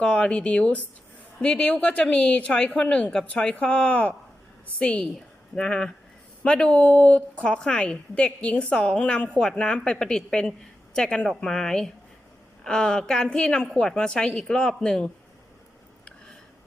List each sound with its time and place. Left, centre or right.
0.0 s a woman's voice: centre